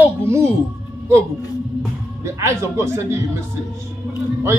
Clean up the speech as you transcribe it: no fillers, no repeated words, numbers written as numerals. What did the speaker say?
Ogumu Ogugu, the eyes of God sending you message.